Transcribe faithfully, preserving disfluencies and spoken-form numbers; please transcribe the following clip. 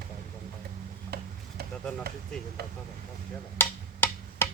Cho tôi nó sẽ chỉ cho tôi tôi chết rồi.